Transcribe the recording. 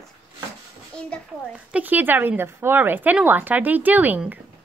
In the forest. The kids are in the forest. And what are they doing?